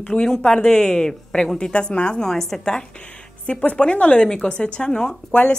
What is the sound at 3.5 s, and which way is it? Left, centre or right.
A woman's voice, left.